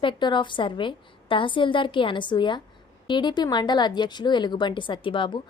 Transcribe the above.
Inspector of survey, tahsildar K Anasuya, TDP మండల అధ్యక్షులు ఎలుగుబంటి సత్యబాబు,